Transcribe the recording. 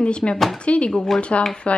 Die ich mir beim Teddy geholt habe für